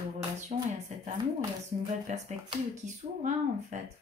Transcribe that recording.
Relation et à cet amour et à cette nouvelle perspective qui s'ouvre, hein, en fait.